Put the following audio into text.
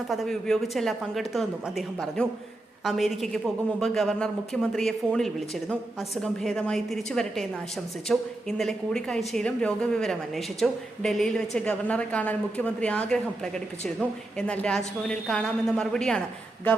പദവി ഉപയോഗിച്ചല്ല പങ്കെടുത്തതെന്നും അദ്ദേഹം പറഞ്ഞു. അമേരിക്കയ്ക്ക് പോകും മുമ്പ് ഗവർണർ മുഖ്യമന്ത്രിയെ ഫോണിൽ വിളിച്ചിരുന്നു. അസുഖം ഭേദമായി തിരിച്ചു വരട്ടെ എന്ന് ആശംസിച്ചു. ഇന്നലെ കൂടിക്കാഴ്ചയിലും രോഗവിവരം അന്വേഷിച്ചു. ഡൽഹിയിൽ വെച്ച് ഗവർണറെ കാണാൻ മുഖ്യമന്ത്രി ആഗ്രഹം പ്രകടിപ്പിച്ചിരുന്നു. എന്നാൽ രാജ്ഭവനിൽ കാണാമെന്ന മറുപടിയാണ്.